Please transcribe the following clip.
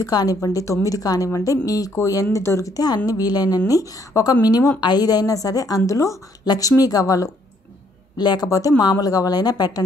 కానివ్వండి, 9 కానివ్వండి, మీకు ఎన్ని దొరికితే అన్ని వీలైనన్ని ఒక మినిమం 5 అయినా సరే అందులో లక్ష్మీ గవ్వలు లేకపోతే మామూలు గవ్వలైనా పెట్టండి.